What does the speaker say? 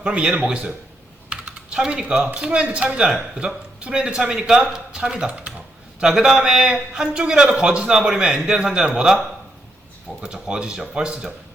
그러면 얘는 뭐겠어요? 참이니까 true and 참이잖아요. 그죠? true and 참이니까 참이다. 자, 그 다음에 한쪽이라도 거짓이 나와버리면 and 연산자는 뭐다? 뭐, 그렇죠. 거짓이죠. false죠.